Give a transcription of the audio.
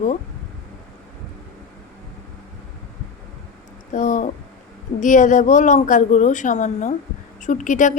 তো দিয়ে দেব লঙ্কার গুঁড়ো সামান্য। শুটকিটাকে।